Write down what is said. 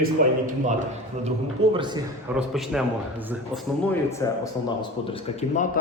Спальні кімнати на другому поверсі. Розпочнемо з основної. Це основна господарська кімната.